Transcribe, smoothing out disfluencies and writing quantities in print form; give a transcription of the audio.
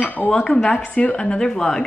Welcome back to another vlog.